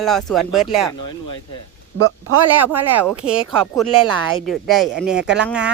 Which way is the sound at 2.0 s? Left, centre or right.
Right.